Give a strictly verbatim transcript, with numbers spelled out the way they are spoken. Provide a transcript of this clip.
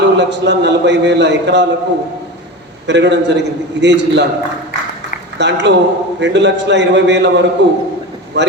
లక్షల నలభై వేల ఎకరాలకు పెరగడం జరిగింది ఇదే జిల్లాలో. దాంట్లో రెండు లక్షల ఇరవై వేల వరకు వరి.